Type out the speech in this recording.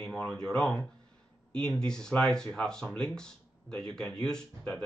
On your own. In these slides you have some links that you can use that.